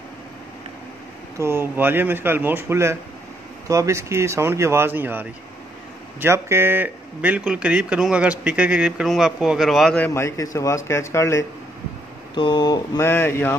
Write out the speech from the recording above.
तो वॉल्यूम इसका almost full है। तो अब इसकी साउंड की आवाज़ नहीं आ रही, जबकि बिल्कुल करीब करूँगा, अगर स्पीकर के करीब करूँगा, आपको अगर आवाज़ आए, माइक से आवाज़ कैच कर ले, तो मैं यहाँ।